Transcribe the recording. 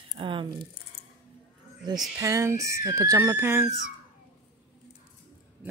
This pants, the pajama pants.